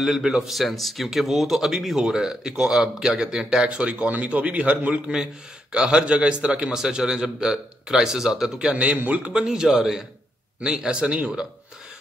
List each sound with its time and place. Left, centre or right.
0.0 s speech: centre; by 5.1 s right
5.1 s speech: centre
8.7 s speech: right
9.3 s speech: centre